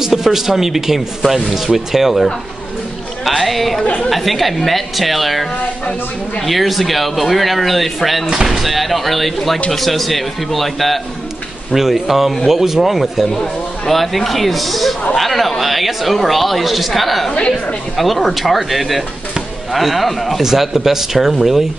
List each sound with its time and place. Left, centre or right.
0.0 s speech: centre
3.3 s speech: centre
17.3 s a woman's voice: left
17.9 s speech: centre